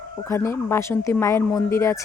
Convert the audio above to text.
ওখানে বাসন্তী মায়ের মন্দির আছে।